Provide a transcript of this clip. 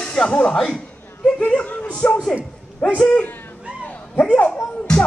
食好来。你今日唔相信，但是，听了王。